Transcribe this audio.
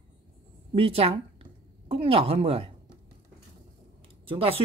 Bi trắng cũng nhỏ hơn 10. Chúng ta suy.